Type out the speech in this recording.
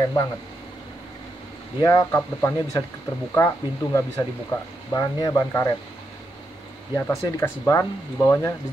Keren banget. Dia kap depannya bisa terbuka, pintu nggak bisa dibuka. Bannya ban karet. Di atasnya dikasih ban, di bawahnya.